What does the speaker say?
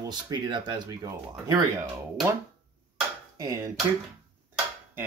We'll speed it up as we go along. Here we go. 1 and 2.